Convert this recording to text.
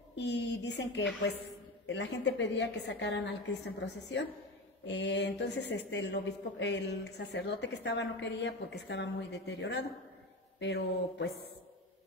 Y dicen que pues la gente pedía que sacaran al Cristo en procesión. Entonces el obispo, el sacerdote que estaba no quería porque estaba muy deteriorado, pero pues.